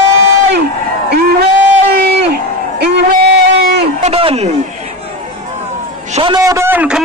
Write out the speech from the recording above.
Iwei, iwei, don. Shano don.